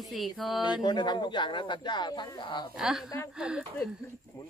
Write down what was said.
สี่คน สี่คนจะทำทุกอย่างนะตัดหญ้าทั้งหญ้า บ้างความรู้สึก หมุน